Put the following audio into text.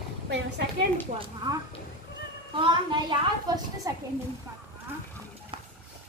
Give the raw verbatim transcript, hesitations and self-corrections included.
இப்போ இவன் செகண்ட் போகிறான். வாங்க, யார் ஃபஸ்ட்டு செகண்டுன்னு பார்க்கலாம்.